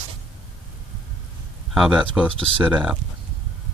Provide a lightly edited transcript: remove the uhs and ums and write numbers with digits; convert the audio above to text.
How that's supposed to sit out.